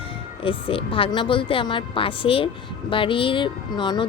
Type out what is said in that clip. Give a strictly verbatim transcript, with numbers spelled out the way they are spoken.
এসে। ভাগনা বলতে আমার পাশের বাড়ির ননদ।